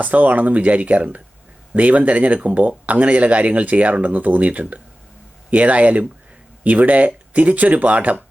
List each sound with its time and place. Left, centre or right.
0.0 s speech: right